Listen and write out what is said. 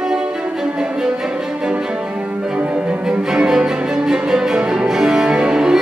(no speech)